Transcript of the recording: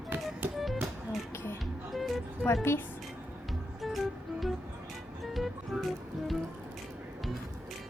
Okay. What piece?